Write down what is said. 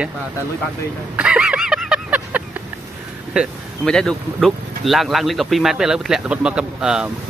បាទតែលុយបានពេកហើយ មិនដែរឌុកឡើងលីក12ម៉ែត្រពេលឥឡូវធ្លាក់ទៅមក។